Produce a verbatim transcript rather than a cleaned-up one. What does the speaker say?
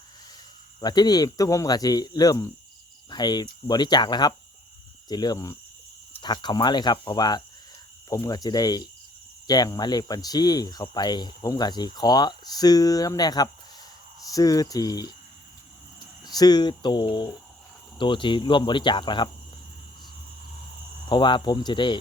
ว่าที่นี่ทุกผมก็สิเริ่มให้บริจาคแล้วครับ จะเริ่มทักเข้ามาเลยครับ เพราะว่าผมก็จะได้แจ้งหมายเลขบัญชีเข้าไป ผมก็สิขอซื้อนำแน่ครับ ซื้อที่ซื้อตัวตัวที่ร่วมบริจาคแล้วครับ เพราะว่าผมจะได้